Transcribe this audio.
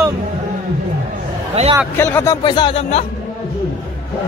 भैया खेल खत्म, पैसा हजम ना।